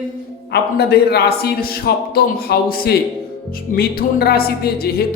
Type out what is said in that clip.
আপনাদের রাশির সপ্তম হাউসে মিথুন রাশিতে যেহেতু।